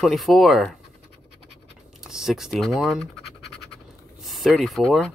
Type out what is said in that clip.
24, 61, 34.